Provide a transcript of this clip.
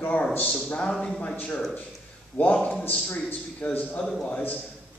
Guards surrounding my church, walking the streets, because otherwise